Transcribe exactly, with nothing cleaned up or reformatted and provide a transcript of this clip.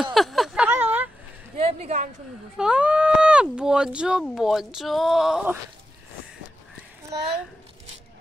এমনি গান শুনবি। বজো বজো।